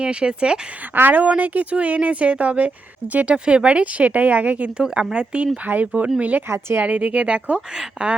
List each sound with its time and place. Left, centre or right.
0.0 s speech: right
0.9 s speech: right
1.7 s speech: right
3.3 s speech: right
5.1 s speech: right
5.6 s speech: right
6.5 s speech: right
6.8 s speech: right